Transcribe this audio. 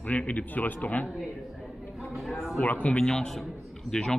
Et des petits restaurants pour la convenience des gens.